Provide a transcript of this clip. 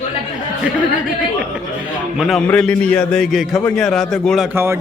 મને અમરેલીની યાદ આવી ગઈ, ખબર ક્યાં રાતે ગોળા ખાવા.